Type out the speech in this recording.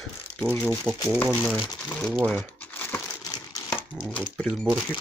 Тоже упакованная, новая. Вот при сборке.